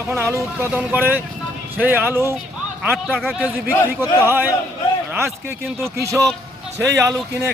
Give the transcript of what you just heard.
যখন আলু উৎপাদন করে সেই আলু 8 টাকা কেজি বিক্রি করতে হয়, আর আজকে কিন্তু কৃষক সেই আলু কিনে।